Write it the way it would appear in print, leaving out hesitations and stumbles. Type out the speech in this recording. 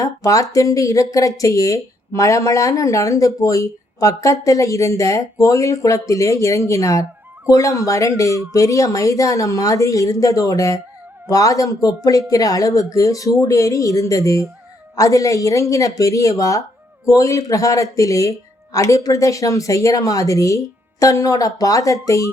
பார்த்துண்டு இருக்கிறச்சையே மளமளான்னு நடந்து போய் பக்கத்துல இருந்த கோயில் குளத்திலே இறங்கினார். குளம் வறண்டு பெரிய மைதானம் மாதிரி இருந்ததோட பாதம் கொப்பளிக்கிற அளவுக்கு சூடேறி இருந்தது. அதுல இறங்கின பெரியவா கோயில் பிரகாரத்திலே அடிப்பிரதட்சணம் செய்யற மாதிரி தன்னோட பாதத்தை